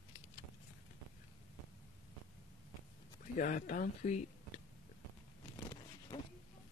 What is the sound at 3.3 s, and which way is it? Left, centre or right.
Speech, left.